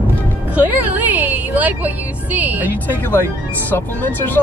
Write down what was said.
Clearly, you like what you see. Are you taking supplements or something?